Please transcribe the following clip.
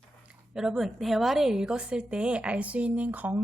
여러분, 대화를 읽었을 때 알 수 있는